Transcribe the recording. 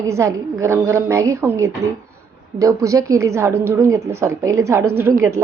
Maggi झाली, गरम गरम मॅगी खाऊन घेतली, देवपूजा केली, झाडून झुडून घेतलं, सॉरी, पहिले झाडून झुडून घेतलं.